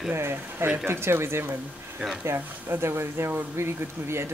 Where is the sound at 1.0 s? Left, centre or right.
Right.